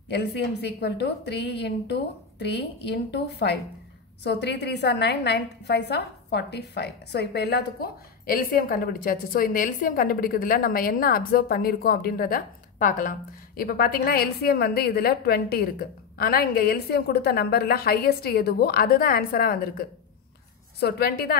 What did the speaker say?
LCM is equal to 3 into 3 into 5. So 3 3s are 9, 9 5s are 45. So இப்போ எல்லாத்துக்கும் LCM கண்டுபிடிச்சாச்சு. So இந்த LCM கண்டுபிடிக்கிறதுல நம்ம என்ன அப்சர்வ் பண்ணியிருக்கோம் அப்படின்றத பார்க்கலாம். இப்போ பார்த்தீங்கன்னா LCM வந்து இதில் 20 இருக்குது. ஆனால் இங்கே LCM கொடுத்த நம்பரில் ஹையஸ்ட் எதுவோ அதுதான் ஆன்சராக வந்திருக்கு. ஸோ 20 தான்.